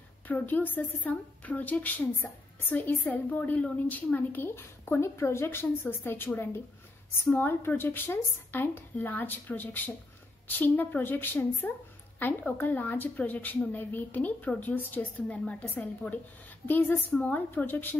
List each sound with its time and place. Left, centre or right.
0.3 s a woman's voice: left